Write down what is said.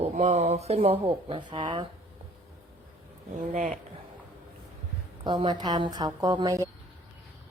มขึ้นม.6นะคะ นี่แหละ ก็มาทำเขาก็ไม่